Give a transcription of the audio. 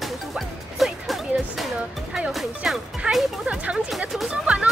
图书馆。最特别的是呢，它有很像哈利波特场景的图书馆哦。